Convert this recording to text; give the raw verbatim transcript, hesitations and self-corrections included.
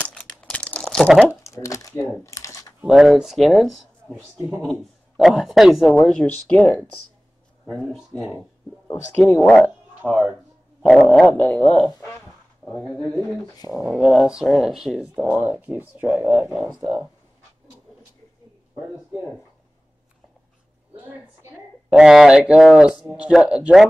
What? Where's your Skinner? Leonard Skinner's? Your skinnies. Oh, I thought you said, where's your Skinners? Where's your skinny? Skinny what? Hard. I don't have many left. Oh, I gotta do these. Well, I'm gonna ask Serena if she's the one that keeps track of that kind of stuff. Where's the Skinner? Leonard Skinner? Alright, it goes. J- jump.